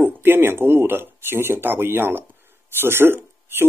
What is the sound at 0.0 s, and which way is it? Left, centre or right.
Speech, right.